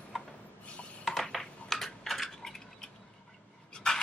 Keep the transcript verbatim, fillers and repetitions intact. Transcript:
(no speech)